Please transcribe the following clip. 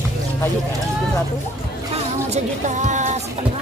Kayu 700. Nah, 1,5 juta.